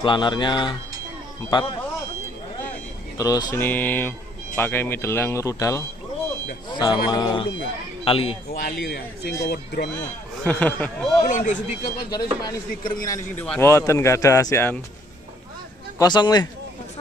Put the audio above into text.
Planarnya 4. Terus ini pakai middle yang rudal sama ali. Oh, ali ya, sing gawa drone. Kulo njuk stiker kan jare semani stiker winginane sing dewasa. Mboten gak ada asian. Kosong nih.